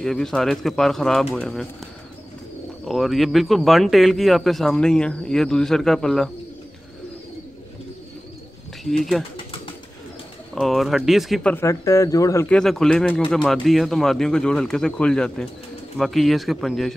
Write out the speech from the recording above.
ये भी सारे इसके पर ख़राब हुए हुए हैं। और ये बिल्कुल बन टेल की आपके सामने ही है। ये दूसरी साइड का पल्ला, ठीक है। और हड्डी इसकी परफेक्ट है, जोड़ हल्के से खुले हुए हैं क्योंकि मादी है तो मादियों के जोड़ हल्के से खुल जाते हैं। बाकी ये इसके पंजे।